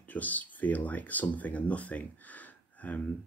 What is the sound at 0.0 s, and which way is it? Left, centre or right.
Speech, left.